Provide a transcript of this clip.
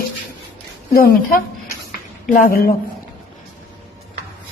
2 minute हा, लागल.